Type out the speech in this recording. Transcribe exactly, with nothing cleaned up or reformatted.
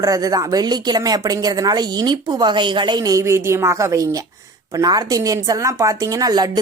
தான். வெள்ளிக்கிழமை அப்படிங்கிறதுனால இனிப்பு வகைகளை நெய்வேத்தியமாக வைங்க. இப்போ நார்த் இந்தியன்ஸ் எல்லாம் பார்த்தீங்கன்னா லட்டு.